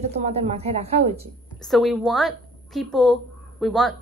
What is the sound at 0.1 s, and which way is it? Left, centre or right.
A woman's voice, centre.